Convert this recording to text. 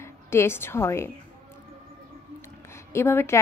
Test হয়। এভাবে try.